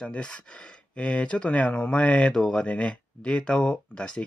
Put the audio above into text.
ちゃんです。ちょっとね、前動画でね、データを出してい